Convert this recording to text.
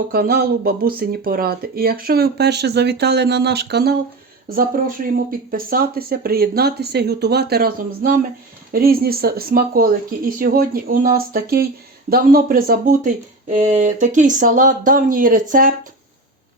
Каналу Бабусині Поради. І якщо ви вперше завітали на наш канал, запрошуємо підписатися, приєднатися і готувати разом з нами різні смаколики. І сьогодні у нас такий давно призабутий такий салат, давній рецепт.